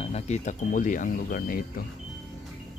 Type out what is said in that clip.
Nakita ko muli ang lugar na ito.